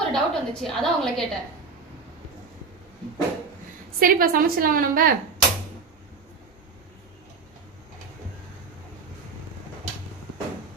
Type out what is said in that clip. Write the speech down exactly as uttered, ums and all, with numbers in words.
ஒரு டவுட் வந்துச்சு, அதான் உங்களை கேட்டேன். சரிப்பா, சமைச்சிடலாமா நம்ம?